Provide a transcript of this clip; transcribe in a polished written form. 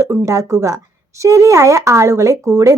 ഉണ്ടാക്കുക. ശരിയായ ആളുകളെ കൂടെ.